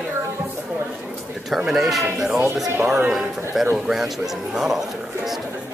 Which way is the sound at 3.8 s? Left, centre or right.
Centre.